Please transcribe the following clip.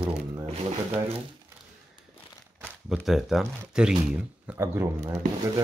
Огромное благодарю. Вот это 3. Огромное благодарю.